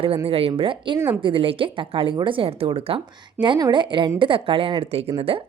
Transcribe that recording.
വന്ന് കഴിയുമ്പോൾ ഇനി നമുക്കിതിലേക്ക് തക്കാളിയും കൂടെ ചേർത്ത് കൊടുക്കാം. ഞാനിവിടെ 2 തക്കാളിയാണ് എടുത്തേക്കുന്നത്.